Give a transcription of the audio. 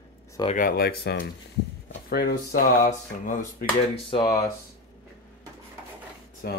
So I got like some Alfredo sauce, some other spaghetti sauce, some